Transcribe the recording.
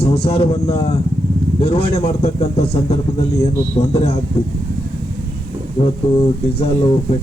ಸಂಸಾರವನ್ನು ನಿರ್ವಹಣೆ ಮಾಡ್ತಕ್ಕಂಥ ಸಂದರ್ಭದಲ್ಲಿ ಏನು ತೊಂದರೆ ಆಗ್ತಿತ್ತು. ಇವತ್ತು ಡೀಸೆಲು.